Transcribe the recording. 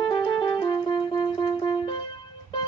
(no speech)